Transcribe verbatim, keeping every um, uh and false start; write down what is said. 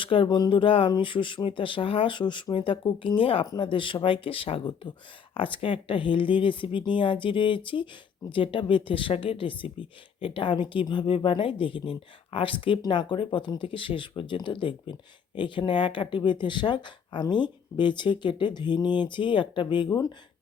নমস্কার বন্ধুরা, আমি সুস্মিতা সাহা, সুস্মিতা কুকিংয়ে আপনাদের সবাইকে স্বাগত। আজকে একটা হেলদি রেসিপি নিয়ে হাজির হয়েছি, যেটা বেথের শাকের রেসিপি। এটা আমি কিভাবে বানাই দেখে নিন, আর স্কিপ না করে প্রথম থেকে শেষ পর্যন্ত দেখবেন। এখানে এক আটি বেথের শাক আমি বেছে কেটে ধুয়ে নিয়েছি, একটা বেগুন।